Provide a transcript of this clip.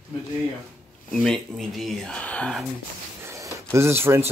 Midea. Midea. This is for